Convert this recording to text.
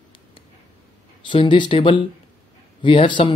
So in this table we have some